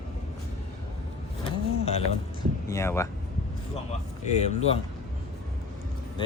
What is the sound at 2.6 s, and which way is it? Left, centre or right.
Speech, centre.